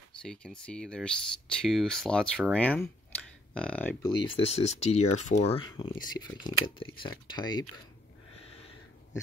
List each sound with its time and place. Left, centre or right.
0.2 s speech: centre
4.0 s speech: left